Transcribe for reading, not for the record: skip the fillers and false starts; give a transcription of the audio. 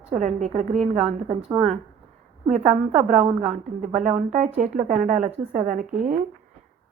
చూడండి, ఇక్కడ గ్రీన్గా ఉంది కొంచెం, మిగతా అంతా బ్రౌన్గా ఉంటుంది. భలే ఉంటాయి చెట్లు కెనడాలో చూసేదానికి.